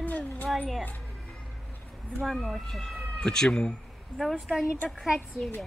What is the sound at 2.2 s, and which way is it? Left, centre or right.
Speech, centre.